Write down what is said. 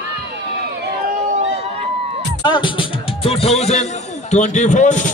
2024.